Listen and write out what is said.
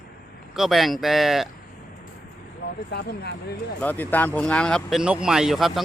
ก็แบ่งแต่ รอติดตามผลงานไปเรื่อย รอติดตามผลงานนะครับ เป็นนกใหม่อยู่ครับทั้ง